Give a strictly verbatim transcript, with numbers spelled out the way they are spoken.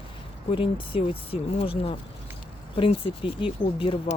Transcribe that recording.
Корінці оці можна, в принципі, і обірвати.